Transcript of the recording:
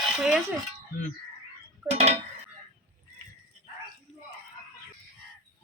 হয়ে গেছে? হুম।